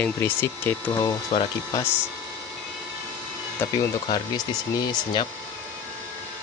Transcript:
Yang berisik yaitu suara kipas. Tapi untuk harddisk di sini senyap.